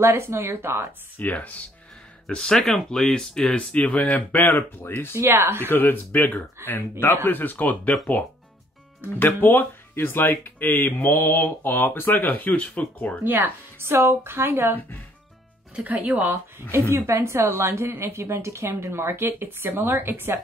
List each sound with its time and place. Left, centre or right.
0.0 s a woman's voice: right
1.1 s speech: left
2.2 s speech: centre
3.7 s speech: left
5.1 s a woman's voice: right
5.7 s speech: left
9.1 s speech: left
13.2 s speech: right
15.7 s speech: right
16.9 s a woman's voice: right